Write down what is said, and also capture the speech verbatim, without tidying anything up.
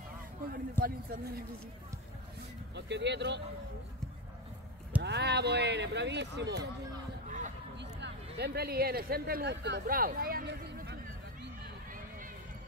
Occhio dietro. Bravo Ene, bravissimo. Sempre lì Ene, sempre l'ultimo, bravo.